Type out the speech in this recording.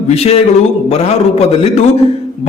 ವಿಷಯಗಳು ಬರಹ ರೂಪದಲ್ಲಿದ್ದು.